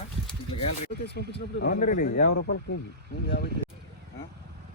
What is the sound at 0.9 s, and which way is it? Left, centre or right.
Speech, left.